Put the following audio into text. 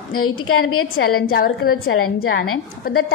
It can be a challenge, അവർക്കുള്ള ചലഞ്ചാണ്. അപ്പോൾ the